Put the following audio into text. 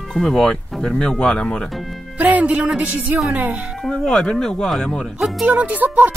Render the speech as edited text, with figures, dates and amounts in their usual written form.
Come vuoi, per me è uguale, amore. Prendila una decisione. Come vuoi, per me è uguale, amore. Oddio, non ti sopporto.